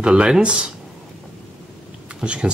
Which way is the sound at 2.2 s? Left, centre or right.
Centre.